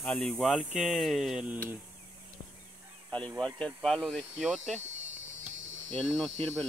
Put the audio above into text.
Al igual que el palo de jiote, él nos sirve.